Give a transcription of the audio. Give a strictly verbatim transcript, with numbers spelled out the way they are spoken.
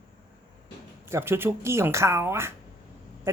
กับชุดชุกกี้ของเขาอะ